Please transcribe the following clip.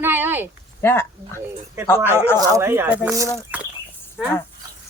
นายเอ้ย เนี่ย เอาพริกไปทางนี้มั้ง ฮะ